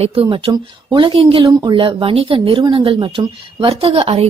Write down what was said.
மற்றும் உலகெங்கிலும் உள்ள வணிக நிறுவனங்கள் மற்றும் வர்த்தக அறை.